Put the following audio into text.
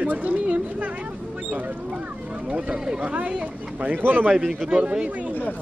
Mulțumim! Nu, tată. Mai încolo mai bine, că doar băieții.